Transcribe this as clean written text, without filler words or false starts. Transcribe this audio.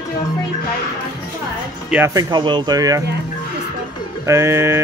Do a free plate, 5 for 5? Yeah, I think I will do, yeah. Yeah, this one.